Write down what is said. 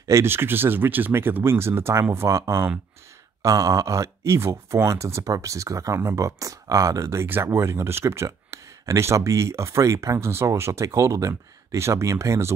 Hey, the scripture says riches maketh wings in the time of evil, for all intents and purposes, because I can't remember the exact wording of the scripture. And they shall be afraid, pangs and sorrow shall take hold of them. They shall be in pain as a